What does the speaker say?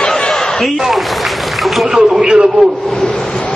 극동조 동지 여러분.